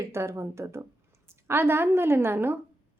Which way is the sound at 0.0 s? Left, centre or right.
Right.